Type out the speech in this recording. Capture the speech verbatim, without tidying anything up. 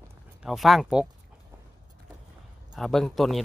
เอาฟางปก เบื้องต้นนี้